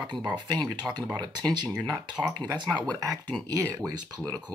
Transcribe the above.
Talking about fame, you're talking about attention. You're not talking, that's not what acting is. Always political.